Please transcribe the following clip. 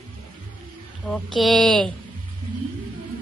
Okay.